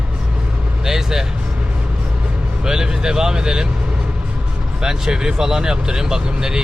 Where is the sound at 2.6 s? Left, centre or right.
Centre.